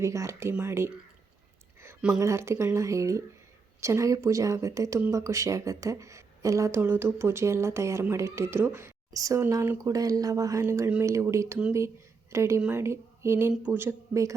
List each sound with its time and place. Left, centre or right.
0.0 s a woman's voice: right
2.1 s a woman's voice: right
9.1 s a woman's voice: right
13.6 s speech: centre
13.8 s a woman's voice: right